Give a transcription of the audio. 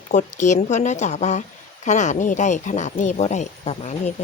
กฎเกณฑ์เพิ่นเนาะจ้ะ ว่าขนาดนี้ได้ ขนาดนี้บ่ได้ ประมาณนี้